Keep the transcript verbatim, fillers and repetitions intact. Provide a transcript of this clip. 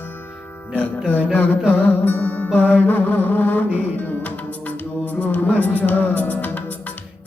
ನಗ್ತಾ ನಗ್ತಾ ಬಾಳೋ ನೀನು ನೂರು ವರ್ಷ.